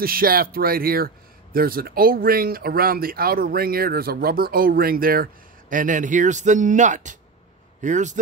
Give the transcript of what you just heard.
The shaft right here. There's an O-ring around the outer ring here. There's a rubber O-ring there. And then here's the nut. Here's the